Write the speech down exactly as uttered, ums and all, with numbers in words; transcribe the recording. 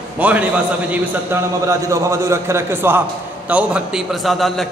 मोहिनी वासव जीव सत्ताणम अपराजितो भवतु रख रख स्वाहा। तौ भक्ति प्रसादाल्लक्।